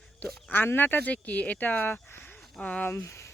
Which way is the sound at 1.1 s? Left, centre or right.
Left.